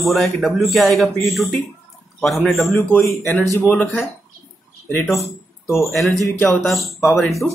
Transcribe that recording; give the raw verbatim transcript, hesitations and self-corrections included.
बोला है कि W क्या आएगा, P into T, और हमने W को ही एनर्जी बोल रखा है, रेट ऑफ, तो एनर्जी भी क्या होता है, पावर इंटू।